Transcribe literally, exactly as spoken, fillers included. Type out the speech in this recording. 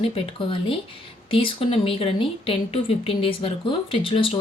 పెట్టుకోవాలి. తీసుకున్న మీగడని ten to fifteen days వరకు ఫ్రిడ్జ్లో స్టోర్.